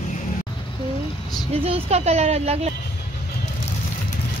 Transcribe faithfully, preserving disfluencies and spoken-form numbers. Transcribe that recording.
जैसे उसका कलर अलग।